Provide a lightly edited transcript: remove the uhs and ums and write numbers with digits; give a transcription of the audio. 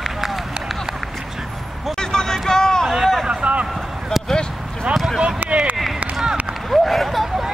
Podejdź do niego! Brawo, chłopie!